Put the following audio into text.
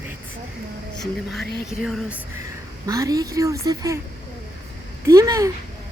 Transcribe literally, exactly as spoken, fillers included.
Evet. Şimdi mağaraya giriyoruz. Mağaraya giriyoruz Efe. Değil mi?